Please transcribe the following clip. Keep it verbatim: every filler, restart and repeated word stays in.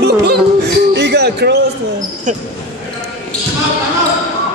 He got crossed, man.